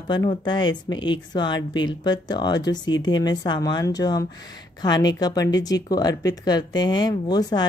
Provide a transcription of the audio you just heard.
होता है। इसमें 108 बेलपत्र और जो सीधे में सामान जो हम खाने का पंडित जी को अर्पित करते हैं वो सारा।